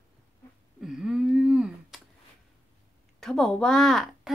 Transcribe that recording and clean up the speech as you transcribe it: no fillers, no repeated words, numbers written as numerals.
เขาบอกว่า